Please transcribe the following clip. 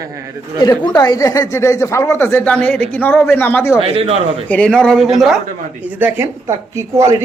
এটা কোনটা? এই যে যেটা এই যে ফাল করতেছে ডানে, এটা কি নর হবে না মাদি হবে? এটাই নর হবে। এটাই নর হবে বন্ধুরা। এই যে দেখেন তার কি কোয়ালিটি।